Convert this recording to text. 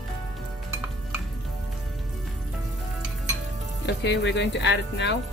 Okay, we're going to add it now.